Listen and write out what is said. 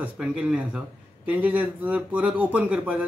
Suspend केल्लें आसा. तेंचे जर परत ओपन करपाक.